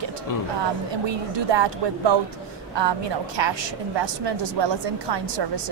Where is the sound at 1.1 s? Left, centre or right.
Right.